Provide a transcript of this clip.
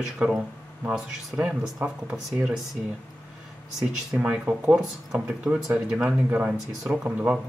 Мы осуществляем доставку по всей России. Все часы Michael Kors комплектуются оригинальной гарантией сроком 2 года.